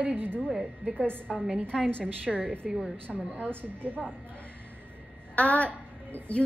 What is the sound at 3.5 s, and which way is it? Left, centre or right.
Speech, right.